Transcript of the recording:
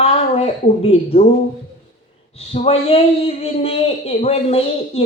Попали у біду своєї вини і.